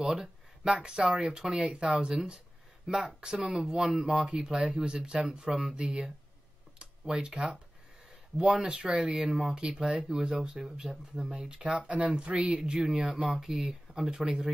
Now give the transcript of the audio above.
Squad, max salary of 28,000, maximum of one marquee player who is exempt from the wage cap, one Australian marquee player who is also exempt from the wage cap, and then 3 junior marquee under 23.